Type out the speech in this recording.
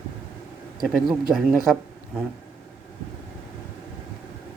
จะเป็นรูปยันนะครับ